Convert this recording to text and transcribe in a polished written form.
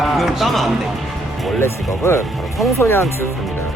이걸 따면 안 돼. 원래 직업은 바로 청소년 주사입니다.